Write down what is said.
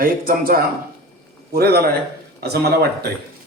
एक चमचा पुरे झाला आहे असं मला वाटतंय.